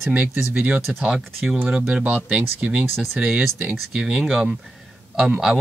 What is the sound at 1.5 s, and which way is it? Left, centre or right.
Speech, right.